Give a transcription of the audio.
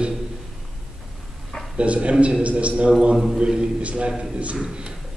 There's emptiness, there's no one really, it's like, it's,